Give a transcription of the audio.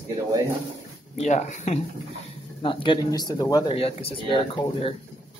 Get away, huh? Yeah. Not getting used to the weather yet because it's very cold here.